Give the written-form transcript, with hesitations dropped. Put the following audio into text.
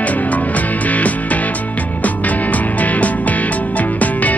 (no speech)